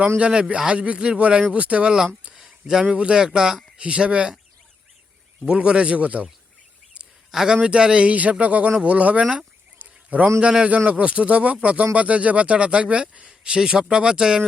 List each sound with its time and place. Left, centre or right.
0.3 s speech: right
2.3 s a sound: centre
2.8 s speech: right
3.2 s speech: centre
5.5 s speech: right
7.3 s speech: centre
7.5 s speech: right
9.7 s a sound: right
10.7 s speech: right; by 14.4 s centre